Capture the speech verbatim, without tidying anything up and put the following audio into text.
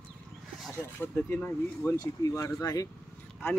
अशा पद्धतीनं ही वनशेती वाढत आहे. आणि.